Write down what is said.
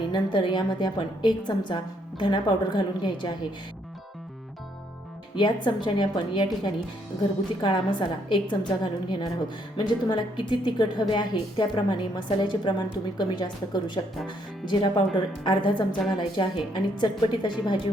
नंतर यामध्ये आपण 1 चमचा धना पावडर घालून घ्यायचे आहे. याच चमच्याने आपण या ठिकाणी घरगुती काळा मसाला 1 चमचा घालून घेणार आहोत. म्हणजे तुम्हाला किती तिखट हवे आहे त्याप्रमाणे मसाल्याचे प्रमाण तुम्ही कमी जास्त करू शकता. जिरा पावडर अर्धा चमचा घालायचे आहे आणि चटपटीत अशी भाजी.